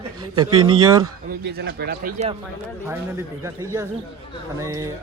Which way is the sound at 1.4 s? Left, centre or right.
Right.